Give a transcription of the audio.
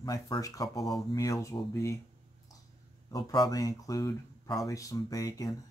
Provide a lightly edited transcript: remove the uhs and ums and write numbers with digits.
My first couple of meals will be. They'll probably include some bacon.